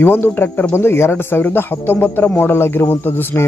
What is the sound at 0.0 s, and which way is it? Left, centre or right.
Speech, left.